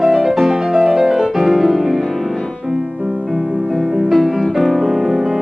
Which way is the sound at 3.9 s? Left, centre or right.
Centre.